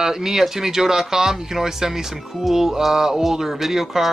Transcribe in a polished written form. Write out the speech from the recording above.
Me at timmyjoe.com. You can always send me some cool older video cards.